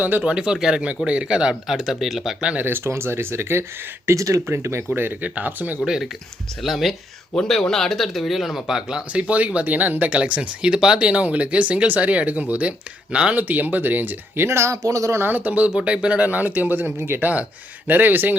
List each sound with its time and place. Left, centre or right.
0.0 s speech: right
0.3 s speech: centre
1.7 s speech: centre
2.4 s speech: centre
2.6 s speech: right
4.2 s speech: right
4.4 s speech: right
4.9 s speech: right
5.8 s speech: centre
9.2 s speech: right
13.5 s speech: right
14.4 s speech: right
15.2 s speech: right